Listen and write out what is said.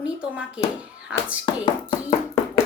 উনি তোমাকে আজকে কি